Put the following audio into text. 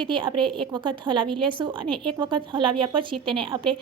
આપણે એક વખત હલાવી લેશું અને એક વખત હલાવ્યા પછી તેને આપણે